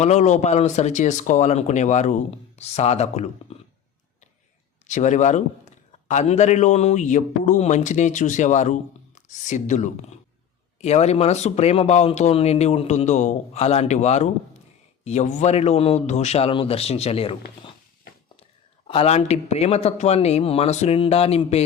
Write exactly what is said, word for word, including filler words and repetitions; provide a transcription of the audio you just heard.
తమలో లోపాలను సరిచేసుకోవాలనుకునేవారు సాధకులు. చివరివారు అందరిలోనూ ఎప్పుడూ మంచినే చూసేవారు సిద్ధులు. ఎవరి మనస్సు ప్రేమభావంతో నిండి ఉంటుందో అలాంటి వారు ఎవ్వరిలోనూ దోషాలను దర్శించలేరు. అలాంటి ప్రేమతత్వాన్ని మనసు నిండా నింపే.